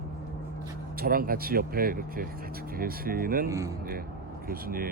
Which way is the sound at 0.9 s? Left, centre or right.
Right.